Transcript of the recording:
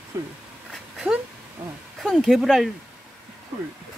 풀. 큰? 어. 큰 개불알 풀.